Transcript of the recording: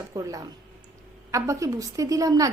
করলাম। আব্বাকে বুঝতে দিলাম না।